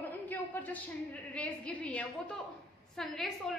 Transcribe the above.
उनके ऊपर जो सन रेज गिर रही है वो तो सनरेज।